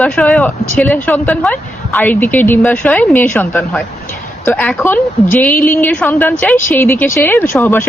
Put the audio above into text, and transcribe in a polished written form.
ডিম্বাশয়ে ছেলে সন্তান হয়, আরেকদিকে ডিম্বাশয়ে মেয়ে সন্তান হয়। তো এখন যেই লিঙ্গের সন্তান চাই সেই দিকে সে সহবাসের।